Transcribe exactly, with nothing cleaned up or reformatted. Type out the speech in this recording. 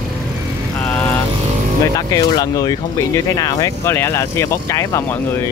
À, người ta kêu là người không bị như thế nào hết, có lẽ là xe bốc cháy và mọi người.